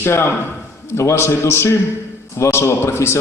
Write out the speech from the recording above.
Вашей души, вашего профессионального.